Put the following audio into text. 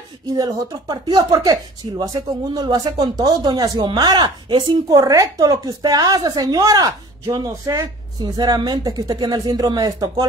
y de los otros partidos, porque si lo hace con uno, lo hace con todos, doña Xiomara. Es incorrecto lo que usted hace, señora. Yo no sé, sinceramente, es que usted tiene el síndrome de Estocolmo.